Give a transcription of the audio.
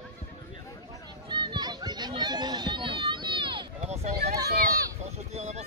C'est gagné, c'est gagné, c'est pour nous. En avançant, en avançant, sans jeter, en avançant.